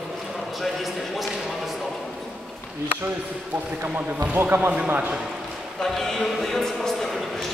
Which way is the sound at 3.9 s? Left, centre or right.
Right.